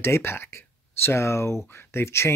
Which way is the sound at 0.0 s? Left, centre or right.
Left.